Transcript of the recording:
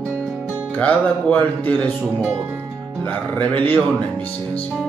Cada cual tiene su modo, la rebelión es mi ciencia.